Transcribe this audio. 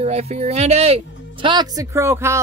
Right for your and a Toxicroak.